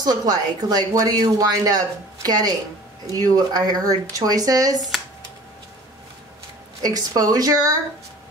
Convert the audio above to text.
Look like? Like, what do you wind up getting? I heard choices, exposure.